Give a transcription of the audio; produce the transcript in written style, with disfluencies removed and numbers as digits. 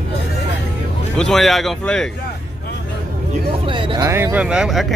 Which one y'all gonna flag? You gonna flag that? I ain't finna. I can't.